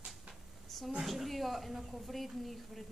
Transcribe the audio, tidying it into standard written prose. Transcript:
Samo želijo enakovrednih vrednot.